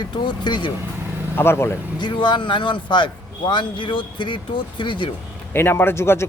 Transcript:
230। আবার বলেন। 01915103230। এই নাম্বারে যোগাযোগ।